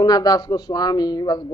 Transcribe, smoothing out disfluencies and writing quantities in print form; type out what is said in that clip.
Raghunath Das Goswami was.